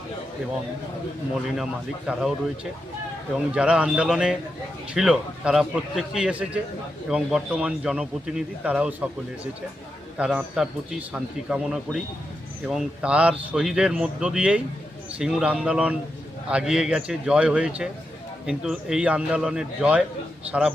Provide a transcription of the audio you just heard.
এবং মলিনা মালিক তারাও রয়েছে এবং যারা আন্দোলনে ছিল তারা প্রত্যেকেই এসেছে এবং বর্তমান জনপ্রতিনিধি তারাও সকলে এসেছে। তার আত্মার প্রতি শান্তি কামনা করি এবং তার শহীদের মধ্য দিয়েই সিঙ্গুর আন্দোলন আগিয়ে গেছে, জয় হয়েছে। কিন্তু এই আন্দোলনের জয় সারা।